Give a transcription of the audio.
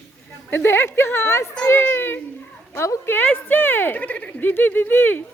দেখতে হাসছি। বাবু কে এসছে? দিদি দিদি।